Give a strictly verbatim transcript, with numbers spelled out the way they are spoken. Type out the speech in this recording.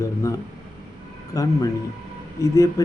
ഉയർന്ന കൺമണി ഇതേപ്പറ്റി.